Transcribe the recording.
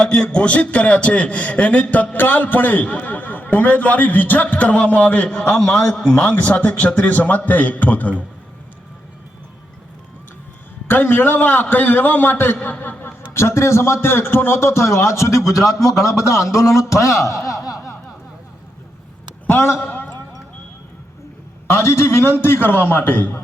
પાર્ટીએ ઘોષિત કર્યા છે એની તત્કાલપણે ઉમેદવારી રિજેક્ટ કરવામાં આવે, આ માંગ સાથે ક્ષત્રિય સમાજ ત્યાં એકઠો થયો. કઈ મેળવવા, કઈ લેવા માટે ક્ષત્રિય સમાજ ત્યાં એકઠો નહોતો થયો. આજ સુધી ગુજરાતમાં ઘણા બધા આંદોલનો થયા, પણ આજીજી વિનંતી કરવા માટે.